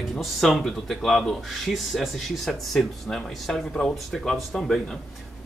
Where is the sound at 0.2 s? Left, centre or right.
Centre.